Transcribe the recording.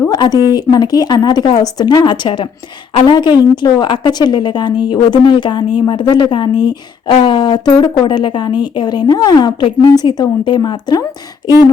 అది మనకి అనాదిగా వస్తున్న ఆచారం. అలాగే ఇంట్లో అక్క చెల్లెలు కానీ, వదినలు కానీ, మరదలు కానీ, తోడు కోడలు కానీ ఎవరైనా ప్రెగ్నెన్సీతో ఉంటే మాత్రం ఈ